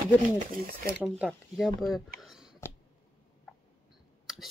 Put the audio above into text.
Вернее, как бы скажем так, я бы